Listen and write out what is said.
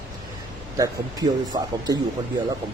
แต่ผม purify ผมจะอยู่คนเดียวแล้วผม